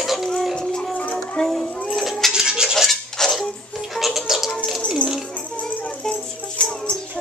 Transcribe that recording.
And you know the playing. If you like the animals and your face.